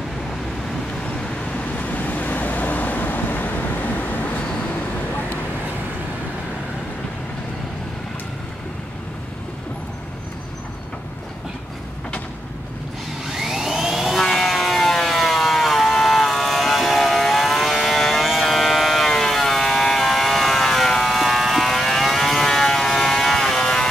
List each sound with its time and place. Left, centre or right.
1.1 s vehicle: left
1.8 s vehicle: left
13.3 s vacuum cleaner: centre
14.1 s siren: centre
18.4 s a sound: centre
19.0 s a sound: centre